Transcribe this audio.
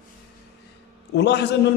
ولاحظ انه.